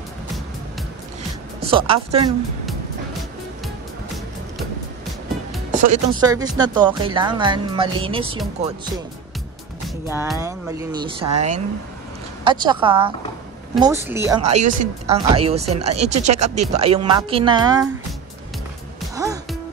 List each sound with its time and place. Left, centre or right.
1.6 s speech: centre
5.7 s speech: right
10.0 s speech: centre
14.6 s speech: right
19.1 s music: centre